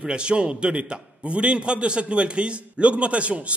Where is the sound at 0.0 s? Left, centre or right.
Right.